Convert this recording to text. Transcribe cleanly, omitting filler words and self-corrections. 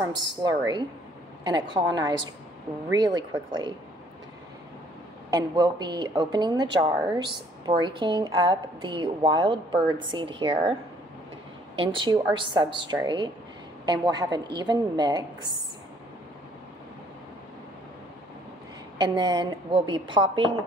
From slurry, and it colonized really quickly. And we'll be opening the jars, breaking up the wild birdseed here into our substrate, and we'll have an even mix. And then we'll be popping